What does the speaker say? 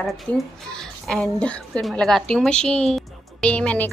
रखती हूँ एंड फिर मैं लगाती हूँ मशीन। ये मैंने।